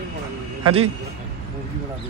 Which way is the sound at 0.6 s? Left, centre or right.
Centre.